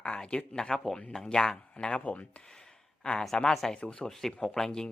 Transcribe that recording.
ยึดนะครับผมหนังยางนะครับผม สามารถใส่สูงสุด 16 แรงยิง